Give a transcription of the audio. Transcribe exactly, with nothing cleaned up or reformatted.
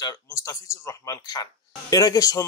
মোস্তাফিজুর রহমান খান। এর আগে।